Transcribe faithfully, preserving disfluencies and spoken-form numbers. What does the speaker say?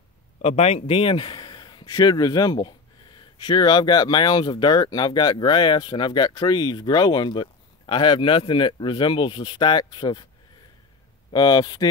a banked in should resemble. Sure, I've got mounds of dirt and I've got grass and I've got trees growing, but I have nothing that resembles the stacks of uh, sticks.